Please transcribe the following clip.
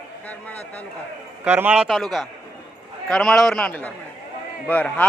करमाळा तालुका. करमाळा तालुका, करमाळावरून आणलेला. बरं, हा.